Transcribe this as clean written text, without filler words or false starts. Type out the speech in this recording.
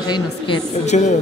Rei, non scherzo.